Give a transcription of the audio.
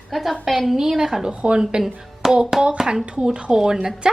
ก็จะเป็นนี่เลยค่ะทุกคนเป็นโกโก้คัน two-tone นะจ๊ะ